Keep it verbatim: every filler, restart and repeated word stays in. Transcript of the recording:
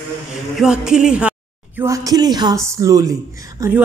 You are killing her. You are killing her slowly, and you.